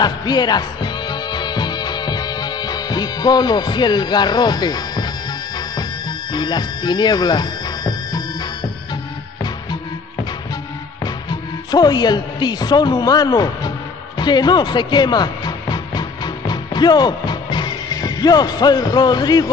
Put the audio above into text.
Las fieras y conocí el garrote y las tinieblas. Soy el tizón humano que no se quema. Yo soy Rodrigo.